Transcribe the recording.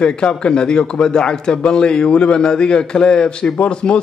Cup-ka, naadiga kubadda cagta Burnley iyo weliba naadiga kale ee FC Bournemouth.